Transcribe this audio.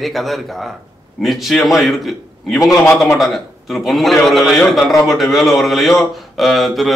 கதை இருக்கா? நிச்சயமா இருக்கு. இவங்கள மாத்த மாட்டாங்க. திரு பொன்முடி அவர்களையும் தண்டராம்பட்டு வேலு அவர்களையும் திரு.